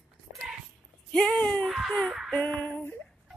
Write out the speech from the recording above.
Yeah.